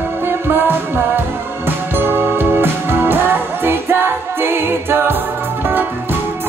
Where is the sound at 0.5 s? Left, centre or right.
Right.